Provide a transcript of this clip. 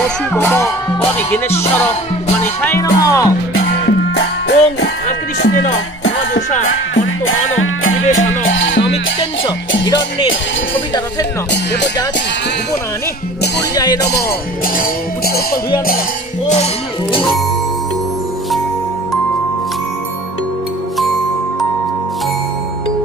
শুভম বিঘ্নেশ্বর গণেশায় নমঃ। ওম কৃষ্ণেন নদোষা বর্তমান নিবেশন নমিত্যঞ্চ হিরণ্যেন সবিতা রথেন্ন দেবজাতি ভুবনানি পরিযায় নমঃ। ওম।